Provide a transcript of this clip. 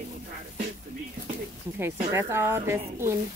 Okay, so that's all that's in.